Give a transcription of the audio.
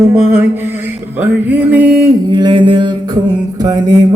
വഴി നീളെ നിൽക്കും പനി.